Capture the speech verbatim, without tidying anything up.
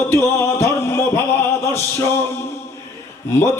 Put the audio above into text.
মতুয়া ধর্ম ভাবাদর্শ।